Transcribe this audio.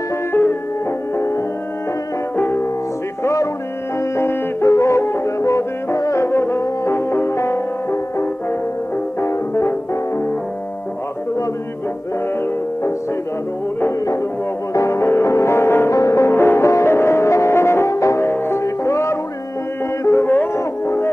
სიხარულით მოხვდებოდი მეგონა. ახლა ვიგრძელ სინანულით მოღვდები. სიხარულით.